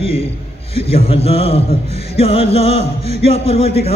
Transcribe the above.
या अल्लाह, या अल्लाह, या परवरदिगार।